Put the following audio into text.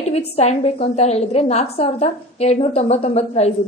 With stand ಬೇಕು ಅಂತ ಹೇಳಿದ್ರೆ 4299 ಪ್ರೈಸ್.